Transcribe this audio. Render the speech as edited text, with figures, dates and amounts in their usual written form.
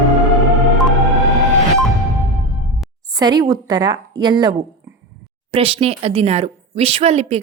ಸರಿ ಉತ್ತರ ಎಲ್ಲವೂ. ಪ್ರಶ್ನೆ 16: ವಿಶ್ವ ಲಿಪಿ.